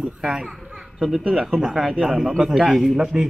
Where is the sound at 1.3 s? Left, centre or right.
Centre.